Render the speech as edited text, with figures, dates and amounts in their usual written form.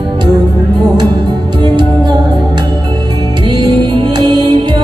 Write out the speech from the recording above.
눈물인가.